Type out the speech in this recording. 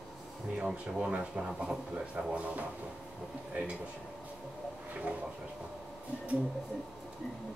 Niin, onko se huono, jos vähän pahoittelee sitä huonoa laatua, mutta ei niinku sivulauseessa vaan.